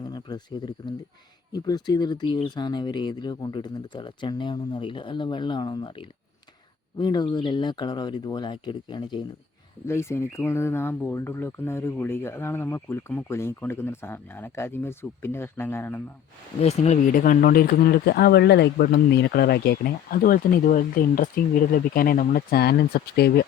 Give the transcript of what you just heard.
ഇങ്ങനെ പ്രസ് ചെയ്തെടുക്കുന്നുണ്ട്. ഈ പ്രസ് ചെയ്തെടുത്ത് ഈ ഒരു സാധനം ഇവർ ഏതിലോ കൊണ്ടിടുന്നുണ്ട്. തിളച്ചെണ്ണയാണോന്ന് അറിയില്ല, അല്ല വെള്ളമാണോന്ന് അറിയില്ല. വീണ്ടും അതുപോലെ എല്ലാ കളറും അവർ ഇതുപോലെ ആക്കിയെടുക്കുകയാണ് ചെയ്യുന്നത്. ഗൈസ്, എനിക്ക് തോന്നുന്നത് ആ ബോളിന്റെ ഉള്ളിൽ വെക്കുന്ന ഒരു ഗുളിക, അതാണ് നമ്മൾ കുലുക്കുമ്പോൾ കുലുങ്ങിക്കൊണ്ടിരിക്കുന്ന ഒരു സാധനം. ഞാനൊക്കെ ആദ്യം വിചാരിച്ചു ഉപ്പിന്റെ കഷ്ണം എങ്ങാനാണെന്നാണ്. ഗൈസ്, നിങ്ങൾ വീഡിയോ കണ്ടുകൊണ്ടിരിക്കുന്നവർക്ക് ആ വെള്ള ലൈക്ക് ബട്ടൺ ഒന്ന് നീല കളറാക്കിയേക്കണേ. അതുപോലെ തന്നെ ഇതുപോലത്തെ ഇൻട്രസ്റ്റിംഗ് വീഡിയോ ലഭിക്കാനായി നമ്മുടെ ചാനൽ സബ്സ്ക്രൈബ് ചെയ്യുക.